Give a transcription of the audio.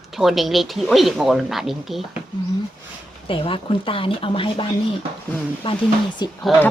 โชนเด้งเลขที่โอ้ยงอลนะเด้งกี้ อืมแต่ว่าคุณตานี่เอามาให้บ้านนี่ บ้านที่นี่16/